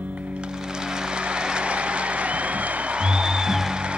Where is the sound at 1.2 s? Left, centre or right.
Right.